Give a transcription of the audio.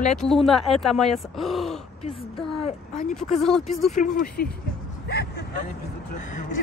Блять, Луна, это моя... О, пизда! Аня показала пизду в прямом эфире. Аня пизду трет.